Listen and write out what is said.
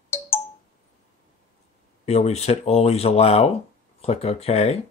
We always hit always allow, click OK.